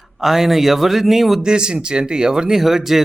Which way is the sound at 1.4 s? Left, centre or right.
Right.